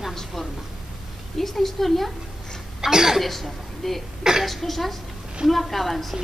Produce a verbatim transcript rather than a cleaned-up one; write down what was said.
Transforma. Y esta historia habla de eso, de que las cosas no acaban, sino.